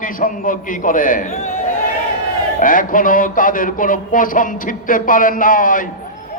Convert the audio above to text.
জাতিসংঘ কি করে? এখনো তাদের কোনো পশম ছিঁড়তে পারেন নাই।